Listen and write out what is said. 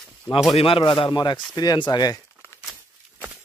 No porim ar brother, mor experience age.